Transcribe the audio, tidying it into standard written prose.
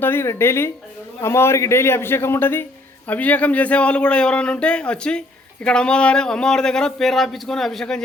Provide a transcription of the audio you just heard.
ఉంటుంది. డైలీ అమ్మవారికి డైలీ అభిషేకం ఉంటుంది. అభిషేకం చేసే వాళ్ళు కూడా ఎవరైనా ఉంటే వచ్చి ఇక్కడ అమ్మవారి దగ్గర పేరు రాపించుకొని అభిషేకం.